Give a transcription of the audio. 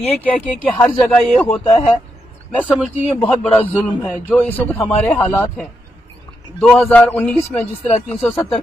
ये कह के कि हर जगह ये होता है, मैं समझती हूँ ये बहुत बड़ा जुल्म है जो इस वक्त हमारे हालात हैं। 2019 में जिस तरह 370।